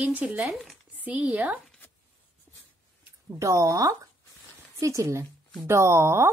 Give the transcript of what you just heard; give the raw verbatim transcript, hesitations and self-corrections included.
In children, see here, dog. See children, dog.